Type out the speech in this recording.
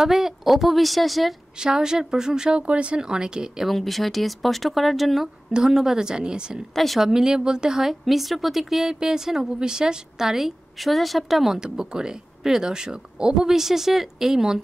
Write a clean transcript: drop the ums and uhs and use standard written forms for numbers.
তবে অপু বিশ্বাসের সাহসের প্রশংসাও করেছেন অনেকে এবং বিষয়টি স্পষ্ট করার জন্য ধন্যবাদও জানিয়েছেন। তাই সব মিলিয়ে বলতে হয়, মিশ্র প্রতিক্রিয়ায় পেয়েছেন অপু বিশ্বাস তার এই সোজাসাপটা মন্তব্য করে। প্রিয় দর্শক, অপু বিশ্বাসের এই মন্তব্য।